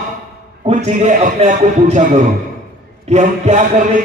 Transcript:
कुछ चीजें अपने आप को पूछा करो कि हम क्या कर रहे।